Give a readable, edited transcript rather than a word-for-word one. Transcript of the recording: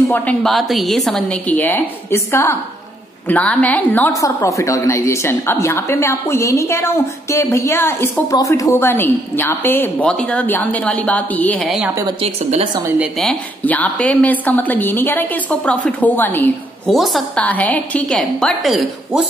Important बात ये समझने की है, इसका नाम है not for profit organisation. अब यहाँ पे मैं आपको ये नहीं कह रहा हूं कि भैया इसको प्रॉफिट होगा नहीं, यहाँ पे बहुत ही ज्यादा ध्यान देने वाली बात ये है, यहाँ पे बच्चे एक गलत समझ लेते हैं। यहाँ पे मैं इसका मतलब ये नहीं कह रहा कि इसको प्रॉफिट होगा नहीं, हो सकता है, ठीक है, बट उस